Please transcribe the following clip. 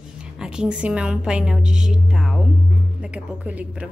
Aqui em cima é um painel digital. Daqui a pouco eu ligo pra